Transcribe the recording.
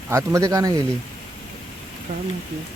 आतमध्ये का नाही गेली? काय माहिती.